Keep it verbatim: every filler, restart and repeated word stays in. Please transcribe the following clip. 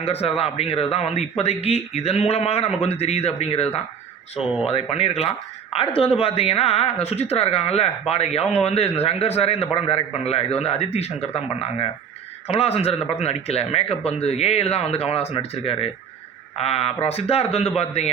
Shankar sir தான் அப்படிங்கிறது தான் வந்து இப்போதைக்கு இதன் மூலமாக நமக்கு வந்து தெரியுது அப்படிங்கிறது தான். ஸோ அதை பண்ணியிருக்கலாம். அடுத்து வந்து பார்த்தீங்கன்னா இந்த சுசித்ரா இருக்காங்கல்ல பாடகி, அவங்க வந்து இந்த சங்கர் சாரே இந்த படம் டைரக்ட் பண்ணல, இது வந்து அதிதி சங்கர் தான் பண்ணாங்க. கமல்ஹாசன் சார் இந்த படத்தில் நடிக்கலை, மேக்கப் வந்து ஏஎல் தான் வந்து கமல்ஹாசன் நடிச்சிருக்காரு. அப்புறம் சித்தார்த் வந்து பார்த்தீங்க.